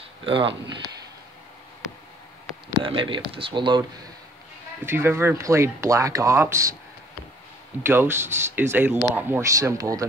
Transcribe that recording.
Maybe if this will load. If you've ever played Black Ops, Ghosts is a lot more simple than